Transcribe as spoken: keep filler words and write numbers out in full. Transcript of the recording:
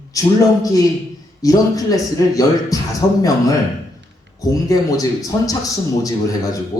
줄넘기 이런 클래스를 열다섯 명을 공개 모집, 선착순 모집을 해가지고.